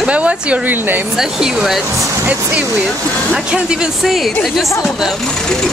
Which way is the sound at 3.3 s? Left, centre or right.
Centre.